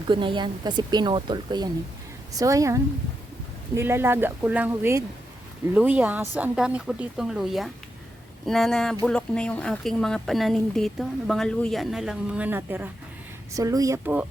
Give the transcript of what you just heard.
Ko na yan kasi pinutol ko yan eh. So ayan, nilalaga ko lang with luya. So ang dami ko ditong luya na nabulok na yung aking mga pananim dito. Mga luya na lang mga natira. So luya po.